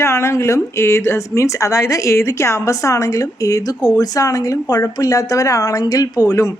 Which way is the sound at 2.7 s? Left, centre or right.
Left.